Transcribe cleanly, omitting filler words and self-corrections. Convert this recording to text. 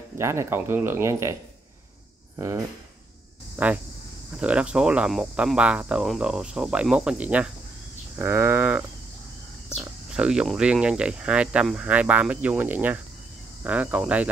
Giá này còn thương lượng nha anh chị. Đây, thửa đất số là 183, tờ bản đồ số 71 anh chị nha. Sử dụng riêng nha anh chị, 223 m² anh chị nha. Còn đây.